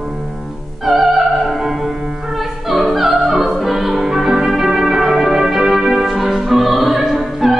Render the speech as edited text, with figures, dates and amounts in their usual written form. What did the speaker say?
Christ.